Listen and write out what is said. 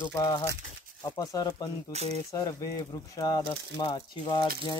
रूपाः अपसर्पन्तु ते सर्वे वृक्षादस्माच्छिवाज्ञया।